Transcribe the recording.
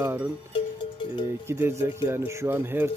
Yarın gidecek. Yani şu an her